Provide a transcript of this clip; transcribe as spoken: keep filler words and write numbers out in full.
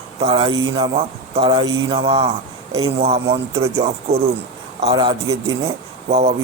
তারাই নামা, তারাই নামা, এই মহামন্ত্র জপ করুন। আর আজকের দিনে বাবা।